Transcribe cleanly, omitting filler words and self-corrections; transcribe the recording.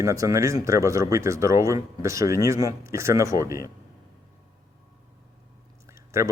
Націоналізм треба зробити здоровим, без шовінізму і ксенофобії. Треба